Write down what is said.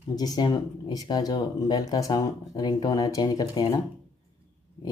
जिससे हम इसका जो बेल का साउंड रिंगटोन है चेंज करते हैं ना।